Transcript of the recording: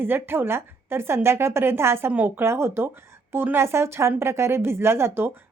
भिजत ठेवला तर संध्याकाळपर्यंत हा असा मोकळा होतो, पूर्ण असा छान प्रकारे भिजला जातो.